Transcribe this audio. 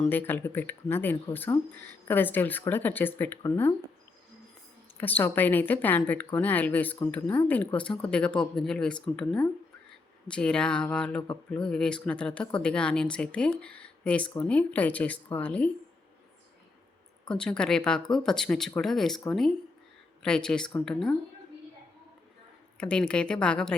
ముందే కలిపి పెట్టుకున్నా దీనికోసం. ఇంకా వెజిటేబుల్స్ కూడా కట్ చేసి పెట్టుకున్నా. ఇంకా స్టవ్ పైన అయితే ప్యాన్ పెట్టుకొని ఆయిల్ వేసుకుంటున్నా. దీనికోసం కొద్దిగా పోపు గింజలు వేసుకుంటున్నా. జీరా, ఆవాలు, పప్పులు ఇవి వేసుకున్న తర్వాత కొద్దిగా ఆనియన్స్ అయితే వేసుకొని ఫ్రై చేసుకోవాలి. కొంచెం కరివేపాకు, పచ్చిమిర్చి కూడా వేసుకొని ఫ్రై చేసుకుంటున్నా. దీనికైతే బాగా ఫ్రై.